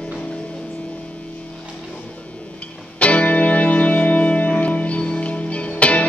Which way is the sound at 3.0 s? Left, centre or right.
Left.